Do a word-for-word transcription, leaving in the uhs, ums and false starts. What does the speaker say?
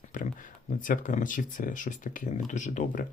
Прям, ну, десятка мечів — це щось таке не дуже добре.